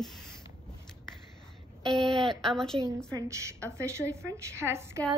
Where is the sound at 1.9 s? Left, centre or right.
Centre.